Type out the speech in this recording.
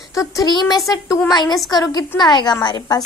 तो 3 में से 2 माइनस करो, कितना आएगा हमारे पास?